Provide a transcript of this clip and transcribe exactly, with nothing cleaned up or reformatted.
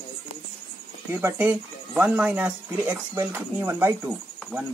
फिर बटे one minus फिर एक्स की वैल्यू कितनी है one by two, one.